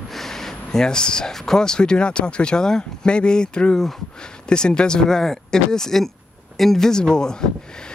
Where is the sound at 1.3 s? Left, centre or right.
Centre.